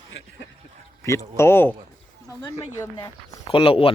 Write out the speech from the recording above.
ผิดโต เอาเงินมายืมเนี่ย คนละอ้วน